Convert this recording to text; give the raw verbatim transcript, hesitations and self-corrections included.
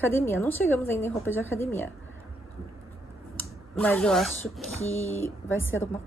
Academia. Não chegamos ainda em roupa de academia. Mas eu acho que vai ser uma